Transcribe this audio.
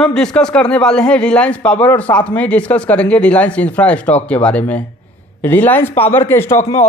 हम डिस्कस करने वाले हैं रिलायंस पावर और साथ में ही डिस्कस करेंगे रिलायंस इंफ्रा स्टॉक के बारे में। रिलायंस पावर के स्टॉक में।